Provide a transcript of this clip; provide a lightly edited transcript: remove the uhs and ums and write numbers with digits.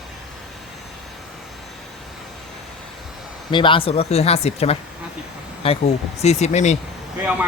มีบางสุดก็คือ 50 ใช่ไหม 50ครับ ไฮคู40 ไม่มี เคยเอามา